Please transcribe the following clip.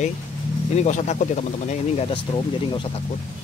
Ini nggak usah takut ya teman-teman ya, ini nggak ada strom, jadi nggak usah takut.